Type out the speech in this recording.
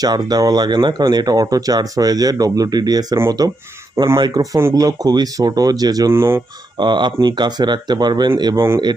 Charge দেওয়া লাগে না, কারণ এটা অটো চার্জ হয়ে যায় WTDS এর মতো। আর মাইক্রোফোনগুলো খুবই ছোট, যে জন্য আপনি কাছে রাখতে পারবেন এবং।